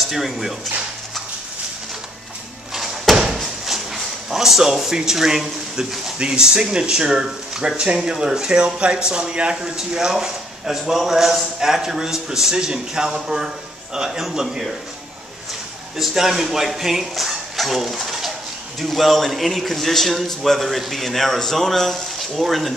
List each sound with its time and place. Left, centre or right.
0.1 s a man's voice: centre
2.7 s a sound: centre
6.1 s speech: centre
16.0 s a man's voice: centre